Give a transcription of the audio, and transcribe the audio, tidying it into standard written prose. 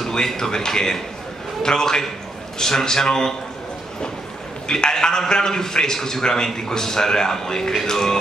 Duetto perché trovo che hanno il brano più fresco sicuramente in questo Sanremo e credo.